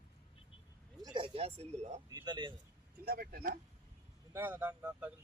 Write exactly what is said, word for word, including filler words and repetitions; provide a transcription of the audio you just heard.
ఉందిగా గ్యాస్ ఇందులో. దీంట్లో లేదు. కింద పెట్టానా? కింద కదా, దాని దాని తగిలి.